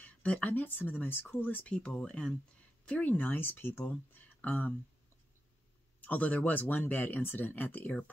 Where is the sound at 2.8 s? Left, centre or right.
Left.